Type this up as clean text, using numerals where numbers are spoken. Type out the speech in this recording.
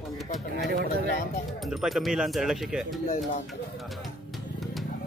1 ರೂಪಾಯಿ ಕಮ್ಮಿ ಇಲ್ಲ ಅಂತ 2 ಲಕ್ಷಕ್ಕೆ? ಇಲ್ಲ ಇಲ್ಲ ಅಂತ. ಹಾಂ.